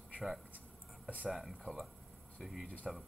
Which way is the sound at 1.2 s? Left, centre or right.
Centre.